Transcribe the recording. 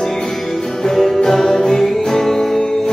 ที่เวลานี้